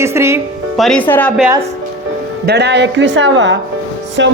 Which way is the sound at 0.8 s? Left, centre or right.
Centre.